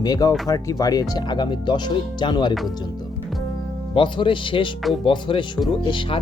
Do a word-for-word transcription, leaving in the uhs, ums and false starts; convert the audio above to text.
Mega অফারটি বাড়িয়েছে আগামী দশই জানুয়ারি পর্যন্ত। বছরের শেষ ও বছরের শুরু এ।